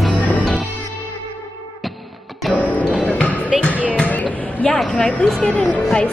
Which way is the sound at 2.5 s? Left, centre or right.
Left.